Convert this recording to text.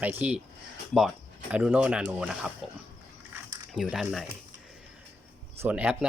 ไปที่บอร์ด Arduino Nano นะครับผม อยู่ด้านใน ส่วนแอปนะ